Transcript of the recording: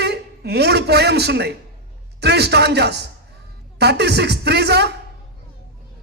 మూడు పోయమ్స్ ఉన్నాయి, 3 స్టాంజాస్. 36 త్రీజా.